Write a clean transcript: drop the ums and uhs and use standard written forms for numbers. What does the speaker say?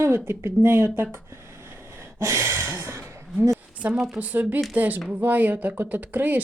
Під нею так сама по собі теж буває, отак от відкриєш.